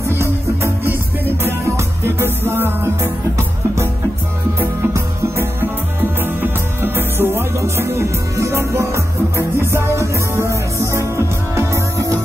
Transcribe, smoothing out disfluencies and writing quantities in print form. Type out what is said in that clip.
Ich bin in Piano, der Line. So why don't you get on board Desire Express?